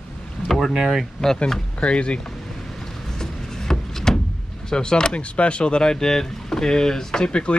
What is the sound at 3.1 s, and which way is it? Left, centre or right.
Music, centre.